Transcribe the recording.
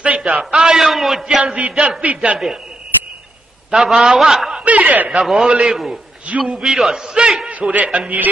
စိတ္တံ အာရုံကို ကြံစည်တတ်သိတတ်တဲ့ သဘာဝသိတဲ့သဘောကလေးကို ယူပြီးတော့ စိတ်ဆိုတဲ့အမည်လ